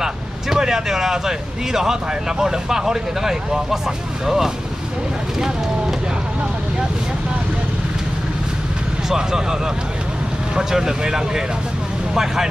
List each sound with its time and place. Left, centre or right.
0.0 s speech: centre
9.1 s speech: centre